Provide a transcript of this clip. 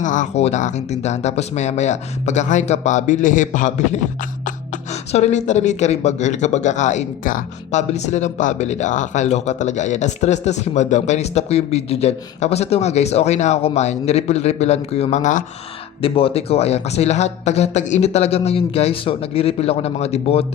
Nga ako ng aking tindahan. Tapos maya-maya, pagkakain ka, pabili, pabili. So relate na relate ka rin ba, girl, kapag kakain ka? Pabili sila ng pabili, nakakaloka talaga. Ayan, na-stress na si madam. Kaya ni-stop ko yung video dyan. Tapos ito nga guys, okay na ako kumain. Nirefill-refillan ko yung mga debote ko. Ayan, kasi lahat, tag-init talaga ngayon guys. So nagre-refill ako ng mga debote.